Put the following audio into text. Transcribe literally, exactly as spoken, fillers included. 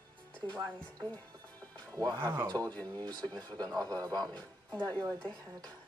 Do what I need to do. What have you told your new significant other about me? That you're a dickhead.